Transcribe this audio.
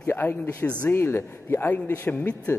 Die eigentliche Seele, die eigentliche Mitte.